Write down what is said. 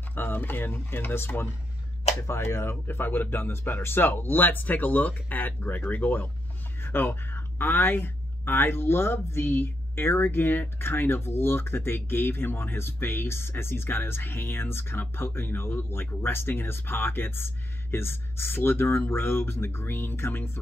In this one if I would have done this better. So let's take a look at Gregory Goyle. Oh, I love the arrogant kind of look that they gave him on his face as he's got his hands kind of, you know, like resting in his pockets, his Slytherin robes and the green coming through.